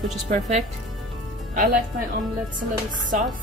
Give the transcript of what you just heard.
Which is perfect. I like my omelets a little soft.